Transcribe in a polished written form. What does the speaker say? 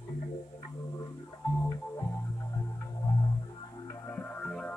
(no speech)